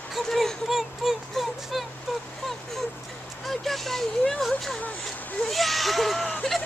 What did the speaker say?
Boom, boom, boom, boom, boom, boom, boom, boom. I got my heels on. Yeah!